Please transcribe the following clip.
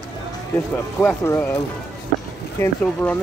Just a plethora of tents over on